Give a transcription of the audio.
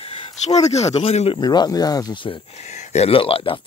Swear to God, the lady looked me right in the eyes and said, it looked like the